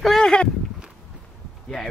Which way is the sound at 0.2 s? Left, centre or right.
Centre.